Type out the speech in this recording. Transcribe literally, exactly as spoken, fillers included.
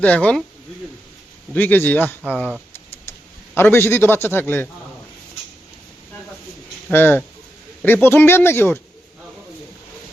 এখন দুই কেজি। আহা, আরো বেশি দিত বাচ্চা থাকলে। হ্যাঁ, এটা কি প্রথম বিয়ান নাকি ওর?